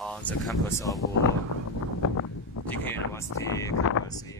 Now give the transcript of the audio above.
On the campus of Deakin University campus in.